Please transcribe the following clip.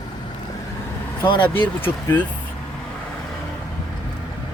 Sonra 1,5 düz.